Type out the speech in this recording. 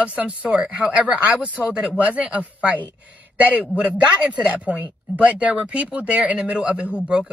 Of some sort. However, I was told that it wasn't a fight, that it would have gotten to that point, but there were people there in the middle of it who broke it.